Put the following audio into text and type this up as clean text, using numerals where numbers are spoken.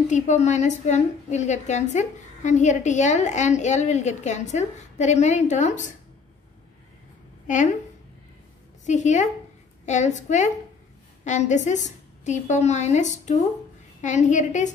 T power minus 1 will get cancelled, and here it L and L will get cancelled. The remaining terms m, see here L square, and this is t power minus 2, and here it is.